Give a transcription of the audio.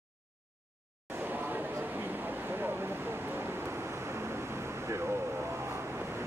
Però.